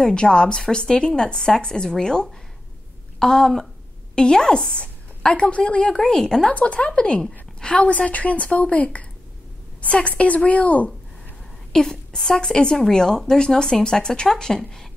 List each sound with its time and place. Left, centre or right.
0.0 s a woman's voice: left
6.0 s a woman's voice: centre
6.5 s a woman's voice: left
11.7 s a woman's voice: centre